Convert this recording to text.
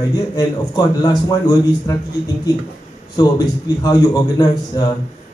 Idea. And of course, the last one will be strategic thinking. So basically, how you organize.